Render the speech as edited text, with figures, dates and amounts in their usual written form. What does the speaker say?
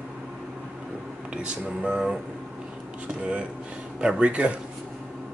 Decent amount. It's good. Paprika.